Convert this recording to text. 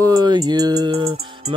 You.